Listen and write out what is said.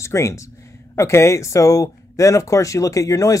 Screens. Okay, so then of course you look at your noise.